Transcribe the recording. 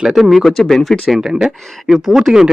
మీకు వచ్చే బెనిఫిట్స్ ఏంటంటే ఇవి పూర్తిగా ఏంటంటే.